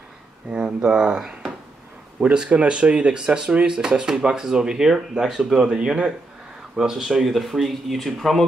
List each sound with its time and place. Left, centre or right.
0.5 s speech: right
2.3 s speech: centre